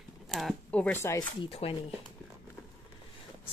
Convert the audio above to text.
Oversized D20.